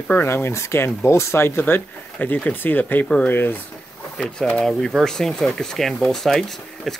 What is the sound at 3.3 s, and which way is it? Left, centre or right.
Speech, left.